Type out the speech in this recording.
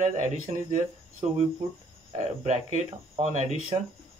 As addition is there, so we put a bracket on addition.